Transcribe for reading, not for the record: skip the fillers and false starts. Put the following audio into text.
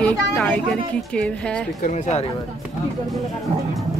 एक टाइगर की केव है। स्पीकर में से आ रही है।